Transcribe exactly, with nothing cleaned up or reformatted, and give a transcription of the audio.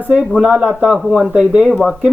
ಸೆ ಭುನಾ ಲಾತಾ ಹೂ ಅಂತ ಇದೆ. ವಾಕ್ಯ.